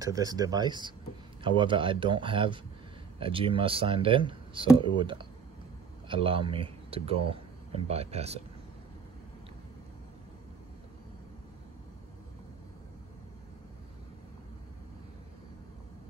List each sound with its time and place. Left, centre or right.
0.0 s speech: centre